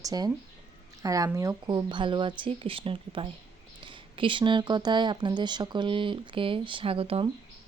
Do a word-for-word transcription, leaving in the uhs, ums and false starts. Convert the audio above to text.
আছেন, আর আমিও খুব ভালো আছি কৃষ্ণের কৃপায়। কৃষ্ণের কথায় আপনাদের সকলকে স্বাগতম।